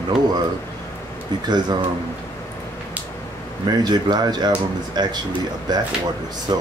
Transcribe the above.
Know of, because Mary J. Blige album is actually a back order. So.